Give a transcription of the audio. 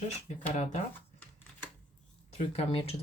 Jaka rada? Trójka mieczy.